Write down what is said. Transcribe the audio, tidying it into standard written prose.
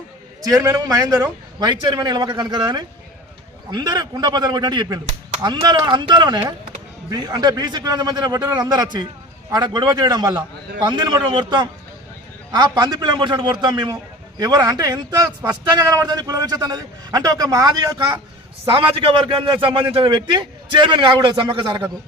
Chairman Mahender, vice chairman Elavaka Kanakaraju అని అందరూ కుండబద్దలు కొట్టినట్టు చెప్పిండ్రు. అందరిలోనే అంటే బీసీ కులానికి సంబంధించిన వడ్డీలు అందరూ వచ్చి ఆడ గొడవ చేయడం వల్ల పందిని మొట్టం కొడతాం, ఆ పంది పిల్లని పొడిచినట్టు కొడతాం మేము. ఎవరు అంటే ఎంత స్పష్టంగా కనబడుతుంది కుల వివక్షత అనేది. అంటే ఒక మాదిగ సామాజిక వర్గానికి సంబంధించిన వ్యక్తి చైర్మన్ కాకూడదు సమ్మక్క సారక్కకు.